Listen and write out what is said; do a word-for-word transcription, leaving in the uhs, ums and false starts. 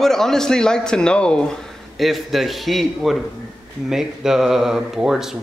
I would honestly like to know if the heat would make the boards